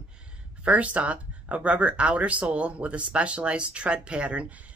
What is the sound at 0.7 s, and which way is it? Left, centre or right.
Speech, right.